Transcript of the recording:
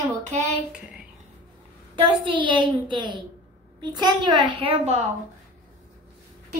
Okay? Okay. Don't say anything. Pretend you're a hairball.